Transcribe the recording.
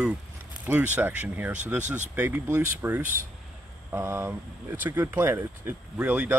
Blue section here. So this is baby blue spruce. It's a good plant. It really does.